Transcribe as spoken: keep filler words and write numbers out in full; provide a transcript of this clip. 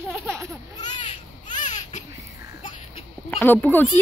打的不够激。